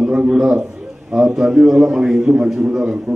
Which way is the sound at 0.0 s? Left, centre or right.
Centre.